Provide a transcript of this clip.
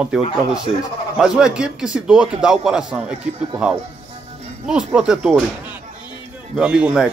Conteúdo para vocês. Mas uma equipe que se doa, que dá o coração, equipe do Curral. Nos protetores, meu amigo Neco.